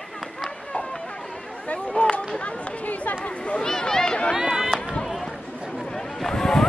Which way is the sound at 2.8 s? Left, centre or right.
Left.